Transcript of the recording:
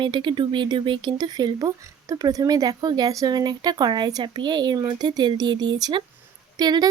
এটাকে ডুবিয়ে ডুবিয়ে কিন্তু ফেলবো। তো প্রথমে দেখো গ্যাস ওভেনে একটা কড়াই চাপিয়ে এর মধ্যে তেল দিয়ে দিয়েছিলাম। তেলটা।